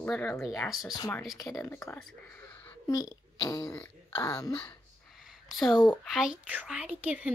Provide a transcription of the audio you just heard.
Literally ask the smartest kid in the class. Me, and so I try to give him